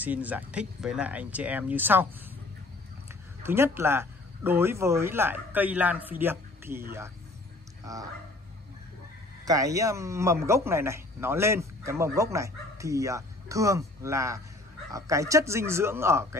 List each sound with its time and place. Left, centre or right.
0.0 s speech: centre
3.4 s a man's voice: centre
9.4 s a man's voice: centre